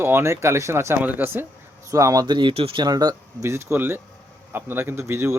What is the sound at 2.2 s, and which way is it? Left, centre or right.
Speech, right.